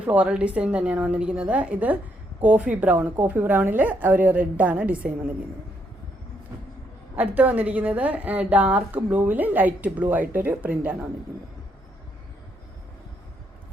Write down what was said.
Floral design തന്നെയാണ് വന്നിരിക്കുന്നത്. ഇത് coffee brown, coffee ബ്രൗണിൽ ഒരു റെഡാണ് ഡിസൈൻ വന്നിരിക്കുന്നത്. അടുത്ത് വന്നിരിക്കുന്നത് ഡാർക്ക് ബ്ലൂവിൽ ലൈറ്റ് ബ്ലൂ ആയിട്ടൊരു പ്രിന്റാണ് വന്നിരിക്കുന്നത്.